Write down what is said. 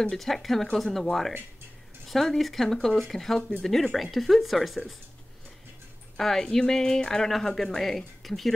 Them detect chemicals in the water. Some of these chemicals can help lead the nudibranch to food sources. I don't know how good my computer